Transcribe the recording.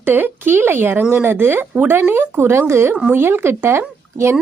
கீழே இறங்குனது. உடனே குரங்கு முயல்கிட்ட, என்ன